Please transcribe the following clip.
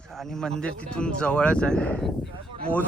आणि मंदिर तिथून जवळच आहे. मोजून.